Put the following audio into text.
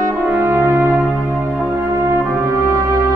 (no speech)